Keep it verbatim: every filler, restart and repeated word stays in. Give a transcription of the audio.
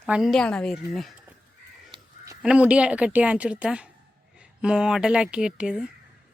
വണ്ടിയാണോ വരുന്നത്? അങ്ങനെ മുടി കെട്ടി കാണിച്ചു കൊടുത്ത മോഡലാക്കി കെട്ടിയത്.